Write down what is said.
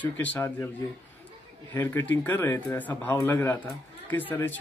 के साथ जब ये हेयर कटिंग कर रहे थे, ऐसा भाव लग रहा था किस तरह।